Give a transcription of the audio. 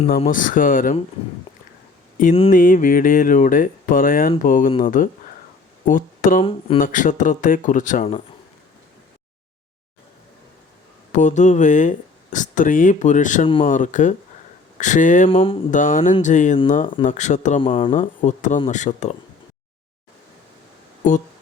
നമസ്കാരം. ഇന്ന് ഈ വീഡിയോയിലൂടെ പറയാൻ പോകുന്നത് ഉത്രം നക്ഷത്രത്തെക്കുറിച്ചാണ്. പൊതുവെ സ്ത്രീ പുരുഷന്മാർക്ക് ക്ഷേമം ദാനം ചെയ്യുന്ന നക്ഷത്രമാണ് ഉത്രം നക്ഷത്രം.